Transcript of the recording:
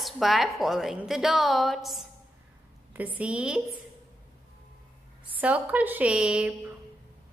By following the dots. This is circle shape.